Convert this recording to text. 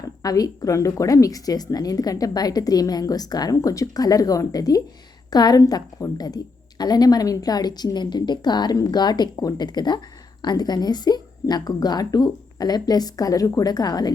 అవి రెండు కూడా మిక్స్ చేస్తున్నాను. ఎందుకంటే బయట 3 మ్యాంగోస్ కారం కొంచెం కలర్గా ఉంటుంది, కారం తక్కువ ఉంటుంది. అలానే మనం ఇంట్లో ఆడిచ్చింది ఏంటంటే కారం ఘాటు ఎక్కువ ఉంటుంది కదా, అందుకనేసి నాకు ఘాటు అలాగే ప్లస్ కలరు కూడా కావాలని.